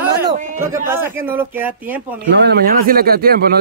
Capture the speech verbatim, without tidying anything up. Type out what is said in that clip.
Lo que pasa es que no los queda tiempo, mira. No, en la mañana sí le queda tiempo, ¿no?